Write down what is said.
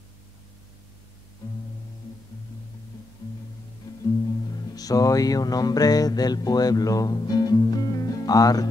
Soy un hombre del pueblo.